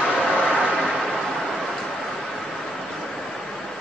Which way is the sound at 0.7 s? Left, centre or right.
Centre.